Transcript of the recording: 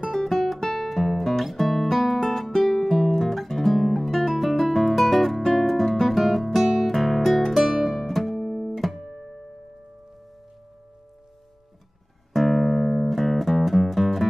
(no speech)